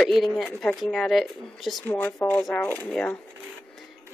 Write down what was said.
Eating it and pecking at it, just more falls out, yeah.